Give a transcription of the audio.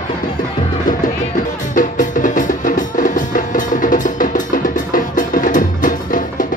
(no speech)